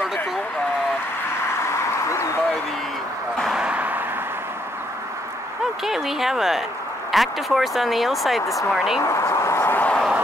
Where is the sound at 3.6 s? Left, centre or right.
Centre.